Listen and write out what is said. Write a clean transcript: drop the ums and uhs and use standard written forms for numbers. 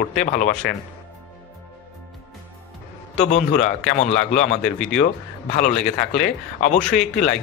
করতে ভালোবাসেন। তো বন্ধুরা, কেমন লাগলো আমাদের ভিডিও? ভালো লেগে থাকলে অবশ্যই একটি লাইক।